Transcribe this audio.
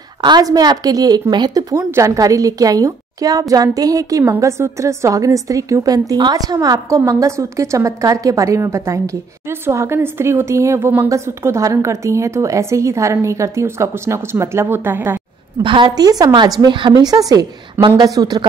आज मैं आपके लिए एक महत्वपूर्ण जानकारी लेके आई हूँ। क्या आप जानते हैं कि मंगलसूत्र सुहागन स्त्री क्यों पहनती है? आज हम आपको मंगलसूत्र के चमत्कार के बारे में बताएंगे। जो सुहागन स्त्री होती है वो मंगलसूत्र को धारण करती हैं तो ऐसे ही धारण नहीं करती, उसका कुछ ना कुछ मतलब होता है। भारतीय समाज में हमेशा से मंगलसूत्र का